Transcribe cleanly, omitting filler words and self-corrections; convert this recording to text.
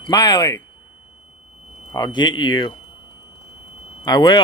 Miley! I'll get you. I will.